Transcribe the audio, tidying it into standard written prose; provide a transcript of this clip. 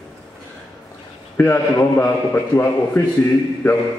Pia tunaomba kupatiwa ofisi ya